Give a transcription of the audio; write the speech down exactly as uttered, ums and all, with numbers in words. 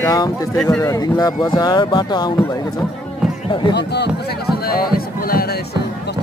काम त्यस्तै गरेर दिङ्ला बजारबाट आउनु भएको छ। कसै कसैलाई यसो बोलाएर यसो।